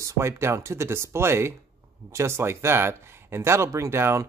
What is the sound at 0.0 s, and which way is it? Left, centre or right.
Speech, right.